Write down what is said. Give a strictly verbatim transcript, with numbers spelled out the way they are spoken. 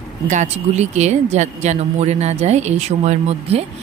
গাছগুলিকে যেন মরে না যায় এই সময়ের মধ্যে।